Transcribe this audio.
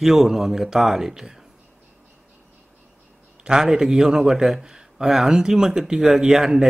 කියවනවා මේක තාලෙට. තාලෙට කියවනකොට ඔය අන්තිම ටික කියන්නේ.